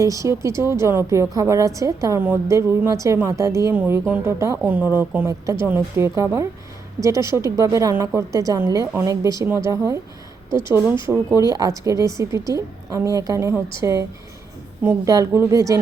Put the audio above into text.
দেশীয় কিছু জনপ্রিয় খাবার আছে, তার মধ্যে রুই মাছের মাথা দিয়ে মুড়িঘণ্টটা অন্যরকম একটা জনপ্রিয় খাবার, যেটা সঠিকভাবে রান্না করতে জানলে অনেক বেশি মজা হয়। তো চলুন শুরু করি আজকের রেসিপিটি। আমি এখানে হচ্ছে মুগ ডালগুলো ভেজে।